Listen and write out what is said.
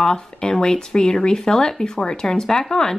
Off and waits for you to refill it before it turns back on.